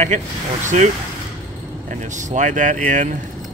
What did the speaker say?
Jacket or suit and just slide that in.